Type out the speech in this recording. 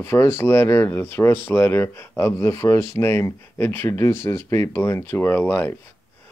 First letter, the first letter of the first name introduces people into our life.